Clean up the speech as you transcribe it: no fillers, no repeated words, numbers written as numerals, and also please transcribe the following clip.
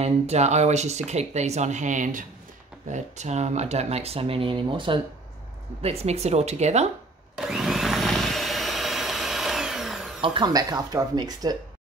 And I always used to keep these on hand, but I don't make so many anymore. So let's mix it all together. I'll come back after I've mixed it.